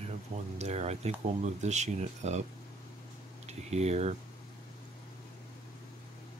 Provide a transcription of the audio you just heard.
I have one there. I think we'll move this unit up to here.